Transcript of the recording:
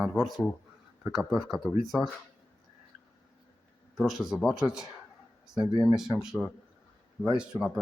Na dworcu PKP w Katowicach. Proszę zobaczyć, znajdujemy się przy wejściu na